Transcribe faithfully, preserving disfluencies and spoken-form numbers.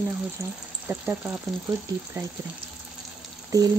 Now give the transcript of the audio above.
ना हो जाए तब तक आप उनको डीप फ्राई करें। तेल।